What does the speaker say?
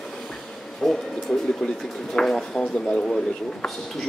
Bon. Les politiques culturelles en France de Malraux à nos jours. C'est toujours.